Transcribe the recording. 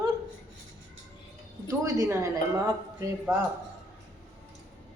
2 দিন আয় নাই, বাপ রে বাপ।